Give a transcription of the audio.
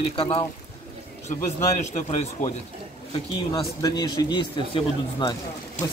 Телеканал, чтобы вы знали, что происходит. Какие у нас дальнейшие действия, все будут знать. Мы